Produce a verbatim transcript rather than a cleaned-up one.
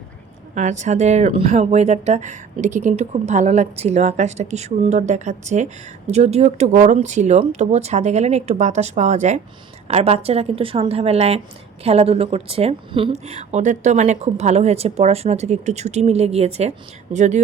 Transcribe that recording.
আর ছাদের ওয়েদারটা দেখে কিন্তু খুব ভালো লাগছিল, আকাশটা কি সুন্দর দেখাচ্ছে। যদিও একটু গরম ছিল, তবুও ছাদে গেলে না একটু বাতাস পাওয়া যায়। আর বাচ্চারা কিন্তু সন্ধ্যাবেলায় খেলাধুলো করছে। ওদের তো মানে খুব ভালো হয়েছে, পড়াশোনা থেকে একটু ছুটি মিলে গিয়েছে। যদিও।